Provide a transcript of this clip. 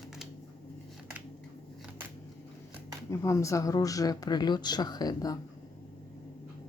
Вам загрожує прильот шахеда.